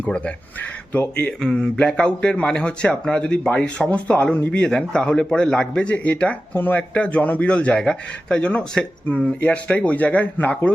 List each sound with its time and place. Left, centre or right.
0.0 s speech: centre
1.4 s speech: centre